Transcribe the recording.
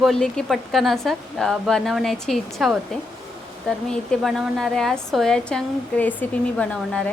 बोलली की पटकन असं बनवण्याची इच्छा होते. तर मी इथे बनवणार आहे आज सोया चंक रेसिपी मी बनवणार आहे.